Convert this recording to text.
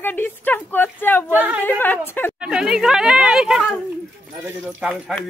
Disturb করছে, বলতেই পারছে না। ঘরে।